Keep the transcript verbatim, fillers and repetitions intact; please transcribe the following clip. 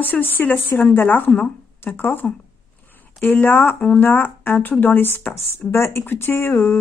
C'est aussi la sirène d'alarme, hein, d'accord? Et là, on a un truc dans l'espace. Ben, écoutez, euh,